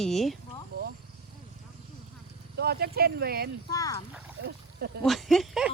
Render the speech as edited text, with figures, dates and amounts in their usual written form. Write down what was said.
ตัวจักเส้นเวน สาม